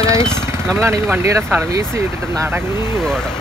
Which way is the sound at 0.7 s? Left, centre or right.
Right.